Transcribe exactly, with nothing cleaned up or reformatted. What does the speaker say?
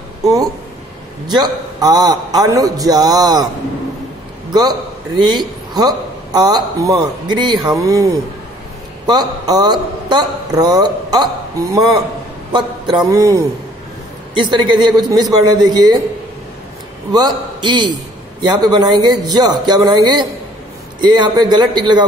उ ज आ अनुजा, ग रि ह आ म गृहम, प अ त र अ म पत्रम। इस तरीके से कुछ मिस पढ़ना है। देखिए व ई यहाँ पे बनाएंगे ज, क्या बनाएंगे? ये यहाँ पे गलत टिक लगा।